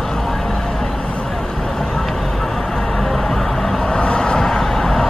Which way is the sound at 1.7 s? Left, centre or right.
Centre.